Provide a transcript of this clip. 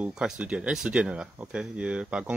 快10点，哎，10点了啦。OK，也把工。